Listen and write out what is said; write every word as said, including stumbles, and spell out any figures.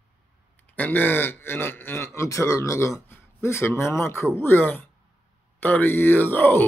And then and, I, and I'm telling nigga, listen, man, my career thirty years old.